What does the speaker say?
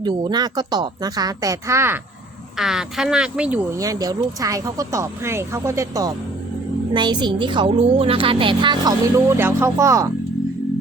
อยู่นาคก็ตอบนะคะ แต่ถ้า นาคไม่อยู่เงี้ยเดี๋ยวลูกชายเขาก็ตอบให้เขาก็จะตอบ ในสิ่งที่เขารู้นะคะ แต่ถ้าเขาไม่รู้เดี๋ยวเขาก็